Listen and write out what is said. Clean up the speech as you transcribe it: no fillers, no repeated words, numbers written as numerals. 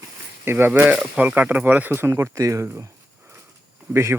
এভাবে ফল কাটার পরে শোষণ করতেই হইব। বেশি।